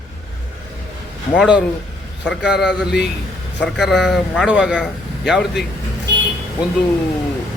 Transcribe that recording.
ಮಾಡೋರು ಸರ್ಕಾರದಲ್ಲಿ ಸರ್ಕಾರ ಮಾಡುವಾಗ ಯಾವ ರೀತಿ ಒಂದು.